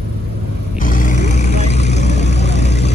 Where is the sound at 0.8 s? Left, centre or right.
Left.